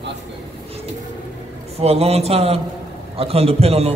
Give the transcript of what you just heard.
For a long time, I couldn't depend on no.